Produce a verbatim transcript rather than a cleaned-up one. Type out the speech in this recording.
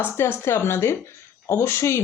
আস্তে আস্তে আপনাদের অবশ্যই।